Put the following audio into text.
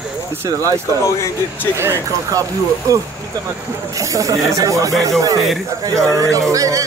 This shit a lifestyle. Come over here and get chicken. Man, come cop you a Yeah, it's your boy Banjo Fetty. You already know.